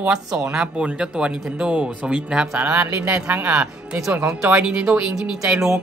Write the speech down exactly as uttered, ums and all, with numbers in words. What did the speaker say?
Watch สอง นะครับบนเจ้าตัว Nintendo Switch นะครับสามารถเล่นได้ทั้งอ่าในส่วนของจอย Nintendo เองที่มี gyro.